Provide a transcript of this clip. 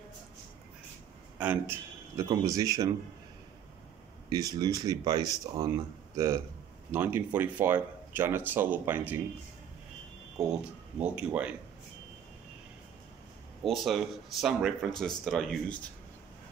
And the composition is loosely based on the 1945 Janet Sobel painting called Milky Way. Also, some references that I used.